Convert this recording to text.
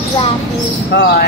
Hi.